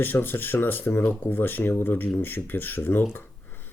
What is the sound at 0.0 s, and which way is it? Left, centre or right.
Speech, left.